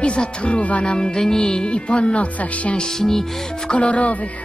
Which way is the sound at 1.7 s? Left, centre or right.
Left.